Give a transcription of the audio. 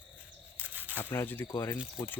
আপনারা যদি করেন প্রচুর।